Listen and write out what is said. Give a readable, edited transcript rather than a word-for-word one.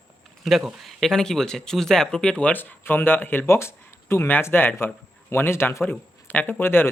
দেখো, এখানে কি বলছে? Choose the appropriate words from the help box to match the adverb. One is done for you. একটা করে দেওয়া রয়েছে।